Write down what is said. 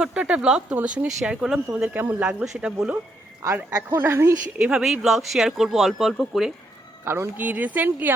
ছোট্ট একটা ব্লগ তোমাদের সঙ্গে শেয়ার করলাম, তোমাদের কেমন লাগলো সেটা বলো। আর এখন আমি এভাবেই ব্লগ শেয়ার করব অল্প অল্প করে, কারণ কি রিসেন্টলি।